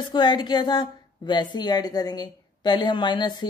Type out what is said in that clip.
इसको ऐड किया था वैसे ही ऐड करेंगे। पहले हम -3।